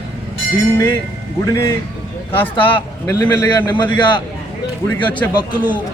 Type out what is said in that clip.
దీన్ని గుడిని కాస్త మెల్లిమెల్లిగా నెమ్మదిగా గుడికి వచ్చే భక్తులు.